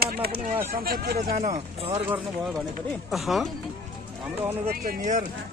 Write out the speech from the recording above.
चुनावमा पनि उहाँ संसदतिर जान रहर गर्नुभयो भने पनि हाम्रो अनुरोध चाहिँ मेयर।